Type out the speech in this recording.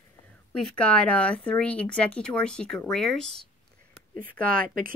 We've got 3 Exeggutor Secret Rares. We've got